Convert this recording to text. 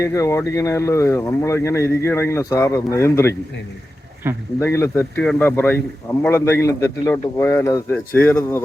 ഓടിക്കണേൽ നമ്മളിങ്ങനെ ഇരിക്കുകയാണെങ്കിൽ സാറ് നിയന്ത്രിക്കും. എന്തെങ്കിലും തെറ്റ് കണ്ടാൽ പറയും. നമ്മളെന്തെങ്കിലും തെറ്റിലോട്ട് പോയാൽ അത് ചെയ്യരുതെന്ന്.